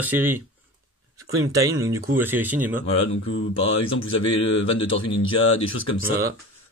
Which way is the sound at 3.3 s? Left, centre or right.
Left.